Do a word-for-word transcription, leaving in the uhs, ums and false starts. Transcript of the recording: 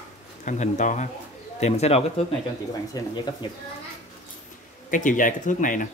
Thân hình to ha. Thì mình sẽ đo kích thước này cho anh chị các bạn xem là dây cấp nhật. Cái chiều dài kích thước này nè.